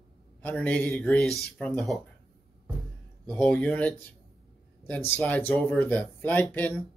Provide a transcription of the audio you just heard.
180 degrees from the hook. The whole unit then slides over the flag pin.